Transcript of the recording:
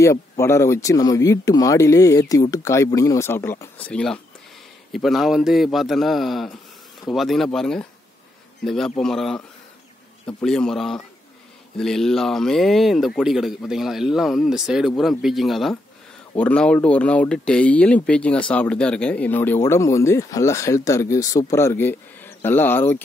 படர வச்சு நம்ம வீட்டு மாடியிலே ஏற்றி விட்டு காய் பிடிங்கி நம்ம சாப்பிடலாம். சரிங்களா? இப்போ நான் வந்து பார்த்தேன்னா, இப்போ பார்த்தீங்கன்னா பாருங்கள், இந்த வேப்ப மரம், இந்த புளிய மரம், இதில் எல்லாமே இந்த கொடி கிடக்கு பார்த்தீங்களா? எல்லாம் வந்து இந்த சைடு பூரா பீக்கிங்காக தான். ஒரு நாள் விட்டு ஒரு நாள் விட்டு டெய்லியும் பீக்கிங்காக சாப்பிட்டு தான் இருக்கேன். என்னுடைய உடம்பு வந்து நல்லா ஹெல்த்தாக இருக்குது, சூப்பராக இருக்குது, நல்லா ஆரோக்கியம்.